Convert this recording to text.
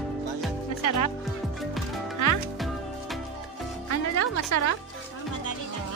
Masarap? Ha? Ano daw? Masarap? Madali.